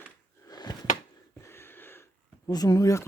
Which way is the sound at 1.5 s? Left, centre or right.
Left.